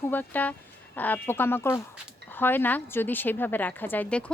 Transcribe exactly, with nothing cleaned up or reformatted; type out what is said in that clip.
খুব একটা পোকামাকড় হয় না যদি সেইভাবে রাখা যায়। দেখুন।